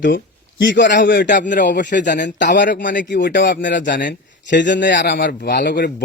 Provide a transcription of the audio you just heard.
তো কি করা হবে ওটা আপনারা অবশ্যই জানেন, তাবারক মানে কি ওটাও আপনারা জানেন, সেই জন্যই আর আমার ভালো করে।